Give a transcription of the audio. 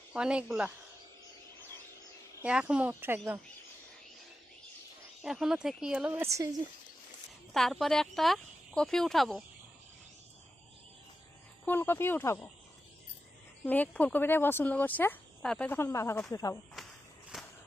অনেকগুলা, এক মুঠ একদম, এখনও থেকে গেল গাছে। যে তারপরে একটা কপি উঠাবো, ফুলকপি উঠাবো। মেঘ ফুলকপিটাই পছন্দ করছে, তারপরে তখন বাঁধাকপি উঠাবো।